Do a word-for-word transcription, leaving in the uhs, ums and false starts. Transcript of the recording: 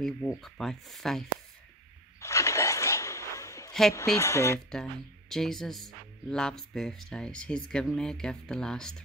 We walk by faith. Happy birthday. Happy birthday. Jesus loves birthdays. He's given me a gift the last